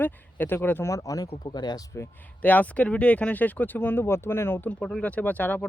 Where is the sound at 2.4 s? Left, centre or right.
Left.